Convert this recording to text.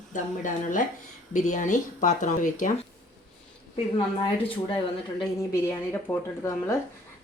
ദമ്മിടാനുള്ള ബിരിയാണി പാത്രം വയ്ക്കാം. അപ്പോൾ ഇത് നന്നായിട്ട് ചൂടായി വന്നിട്ടുണ്ട്. ഇനി ബിരിയാണിയുടെ പോട്ടെടുത്ത് നമ്മൾ